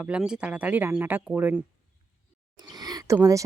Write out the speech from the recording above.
ভাবলাম যে তাড়াতাড়ি রান্নাটা করে নিই। তোমাদের।